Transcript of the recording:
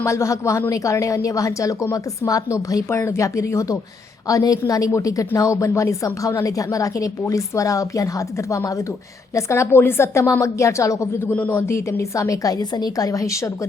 માલવાહક વાહનોને કારણે અન્ય વાહન ચાલકોમાં અકસ્માતનો ભય પણ વ્યાપી રહ્યો હતો. અનેક નાની મોટી ઘટનાઓ બનવાની સંભાવનાને ધ્યાનમાં રાખીને પોલીસ દ્વારા અભિયાન હાથ ધરવામાં આવ્યું હતું. લસકાણા પોલીસે તમામ 11 ચાલકો વિરુદ્ધ ગુનો નોંધી તેમની સામે કાયદેસરની કાર્યવાહી શરૂ કરી.